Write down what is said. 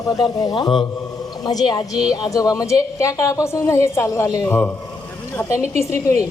पदार्थ आहे हा. माझी आजी आजोबा म्हणजे त्या काळापासून हे चालू आलेले आहे. आता मी तिसरी पिढी.